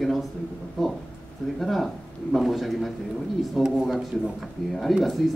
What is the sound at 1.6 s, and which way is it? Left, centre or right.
Speech, centre.